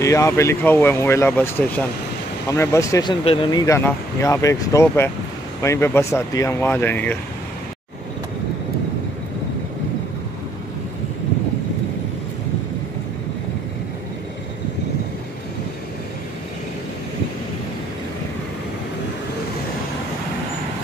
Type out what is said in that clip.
यहाँ पे लिखा हुआ है मुवेला बस स्टेशन। हमने बस स्टेशन पे तो नहीं जाना, यहाँ पे एक स्टॉप है, वहीं पे बस आती है, हम वहाँ जाएंगे।